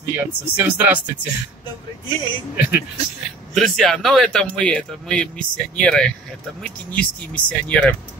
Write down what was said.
Смеется. Всем здравствуйте. Добрый день. Друзья, ну это мы миссионеры, это мы кенийские миссионеры.